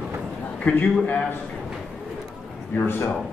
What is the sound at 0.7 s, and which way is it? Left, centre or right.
Speech, centre.